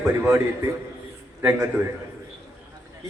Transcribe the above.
പരിപാടിയായിട്ട് രംഗത്ത് വരുന്നത്.